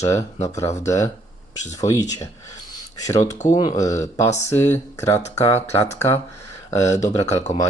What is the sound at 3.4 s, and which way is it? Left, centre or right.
Speech, left.